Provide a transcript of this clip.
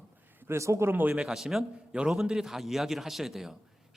그래서 소그룹 모임에 가시면 여러분들이 다 이야기를 하셔야 돼요.